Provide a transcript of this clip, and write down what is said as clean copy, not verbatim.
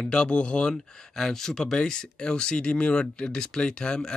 Double horn and Supabase, LCD mirror display time.